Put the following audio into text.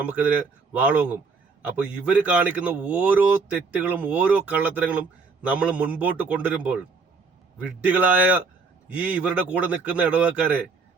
നമുക്കെതിരെ വാളോങ്ങും. അപ്പോൾ ഇവർ കാണിക്കുന്ന ഓരോ തെറ്റുകളും ഓരോ കള്ളത്തരങ്ങളും നമ്മൾ മുൻപോട്ട് കൊണ്ടുവരുമ്പോൾ വിഡ്ഢികളായ ഈ ഇവരുടെ കൂടെ നിൽക്കുന്ന ഇടവക്കാരെ